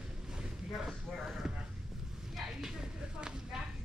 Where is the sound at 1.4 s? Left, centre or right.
Centre.